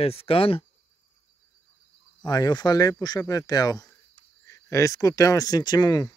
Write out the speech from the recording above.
Pescando. Aí eu falei pro Chapetel. Eu escutei, eu senti um.